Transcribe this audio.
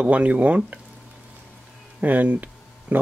The one you want, and now.